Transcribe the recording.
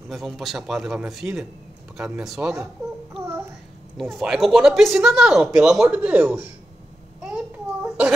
Nós vamos pra Chapada levar minha filha, pra casa da minha sogra. Não faz cocô na piscina não, pelo amor de Deus.